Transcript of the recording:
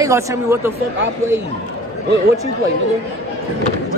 Ain't gonna tell me what the fuck I play. What you play, nigga?